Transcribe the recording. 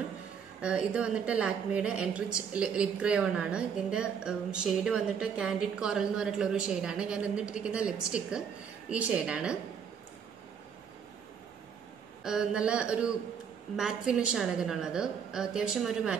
ഇത് വന്നിട്ട് ലാക്മെയുടെ enrich lip crayon ആണ്. ഇതിന്റെ ഷെയ്ഡ് വന്നിട്ട് കാൻഡിഡ് കോറൽ എന്ന് പറഞ്ഞിട്ടുള്ള ഒരു ഷെയ്ഡാണ്. ഞാൻ ഇന്നിട്ടിരിക്കുന്ന ലിപ്സ്റ്റിക്ക് ഈ ഷെയ്ഡാണ്. നല്ല ഒരു മാറ്റ് ഫിനിഷാണ് ഇതിനുള്ളത്. അത്യാവശ്യം ഒരു മാറ്റ്.